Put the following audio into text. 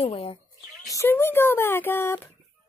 Should we go back up?